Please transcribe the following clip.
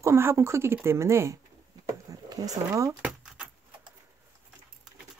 조금 화분 크기이기 때문에 이렇게 해서.